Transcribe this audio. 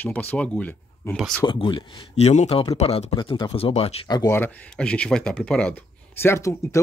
Não passou a agulha. Não passou a agulha. E eu não estava preparado para tentar fazer o abate. Agora a gente vai estar preparado. Certo? Então.